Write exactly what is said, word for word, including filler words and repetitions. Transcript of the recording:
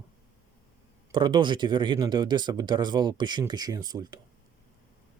Продовжить і, вірогідно, доведе себе до розвалу печінки чи інсульту.